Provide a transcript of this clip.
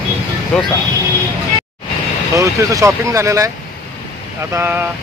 Dosa. रुचीचं shopping झालेलं आहे आता.